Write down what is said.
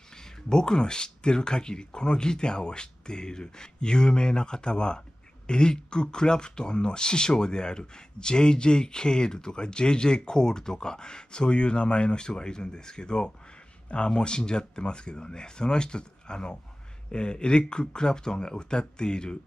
僕の知ってる限り、このギターを知っている有名な方は、エリック・クラプトンの師匠である J.J. ケールとか J.J. コールとか、そういう名前の人がいるんですけど、もう死んじゃってますけどね、その人、エリック・クラプトンが歌っている。